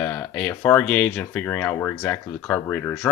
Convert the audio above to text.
AFR gauge and figuring out where exactly the carburetor is